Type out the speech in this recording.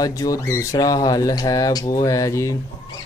जो दूसरा हल है वो है जी।